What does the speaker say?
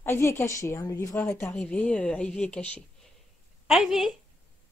Ivy est cachée, hein, le livreur est arrivé, Ivy est cachée. Ivy!